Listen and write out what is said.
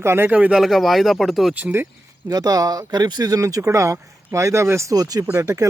అనేక విధాలుగా వాయిదా పడుతూ వచ్చింది. గత ఖరీఫ్ సీజన్ నుంచి కూడా వాయిదా వేస్తూ వచ్చి ఇప్పుడు ఎట్టకేలకు.